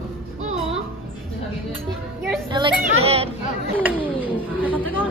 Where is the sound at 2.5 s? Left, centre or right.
Centre.